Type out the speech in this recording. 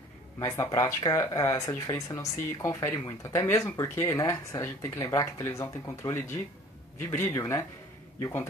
Mas na prática essa diferença não se confere muito. Até mesmo porque, né, a gente tem que lembrar que a televisão tem controle de brilho, né? E o controle